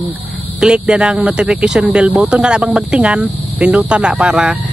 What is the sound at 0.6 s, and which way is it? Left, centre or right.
Speech, centre.